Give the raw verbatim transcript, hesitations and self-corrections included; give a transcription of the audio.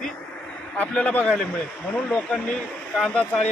आपल्याला बघायला मिळेल. म्हणून लोकांनी कांदा चाळी.